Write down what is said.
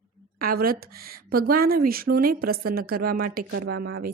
આ વ્રત ભગવાન વિષ્ણુને પ્રસન્ન કરવા માટે કરવામાં આવે.